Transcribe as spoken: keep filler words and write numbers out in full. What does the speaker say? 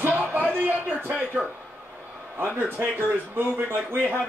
Dropped by The Undertaker. Undertaker is moving like we haven't.